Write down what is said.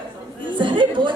З грибочками.